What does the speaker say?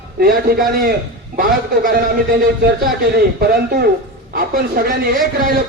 या ठिकाणी बाळगतो, कारण आम्ही त्यांची चर्चा केली, परंतु आपण सगळ्यांनी एक राहिलं.